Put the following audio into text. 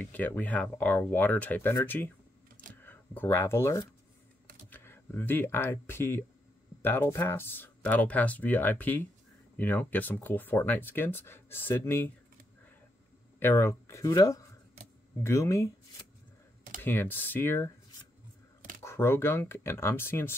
We have our water type energy, Graveler, VIP Battle Pass, Battle Pass VIP, you know, get some cool Fortnite skins, Sydney, Arrokuda, Goomy, Pansear, Croagunk, and I'm seeing